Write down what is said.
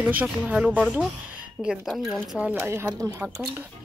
شكله حلو برضو جدا، ينفع لأي حد محجب.